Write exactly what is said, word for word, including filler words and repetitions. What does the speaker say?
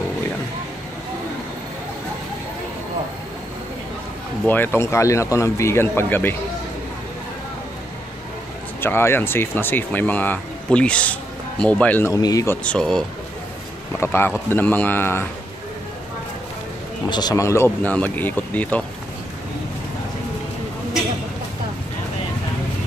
Yan. Buhay itong kalye na to ng Vigan paggabi. Tsaka yan, safe na safe. May mga police mobile na umiikot. So matatakot din ng mga masasamang loob na mag-iikot dito.